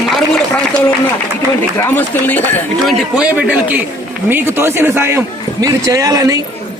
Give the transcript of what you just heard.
మారుమూల ప్రాంతంలో ఉన్న ఇటువంటి గ్రామస్తుల్ని, ఇటువంటి కోయ బిడ్డలకి మీకు తోసిన సాయం మీరు చేయాలని.